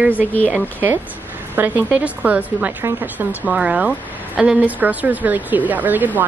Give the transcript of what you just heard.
Ziggy and Kit, but I think they just closed. We might try and catch them tomorrow. And then this grocer was really cute. We got really good wine.